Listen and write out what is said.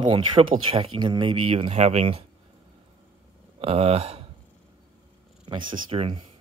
And triple checking and maybe even having my sister and